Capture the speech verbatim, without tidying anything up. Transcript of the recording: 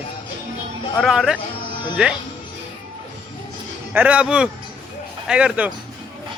अरे अरे, म्हणजे अरे बाबू, काय करतो?